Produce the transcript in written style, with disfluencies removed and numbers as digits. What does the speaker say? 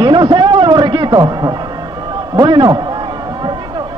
Y no se ve el borriquito. Bueno.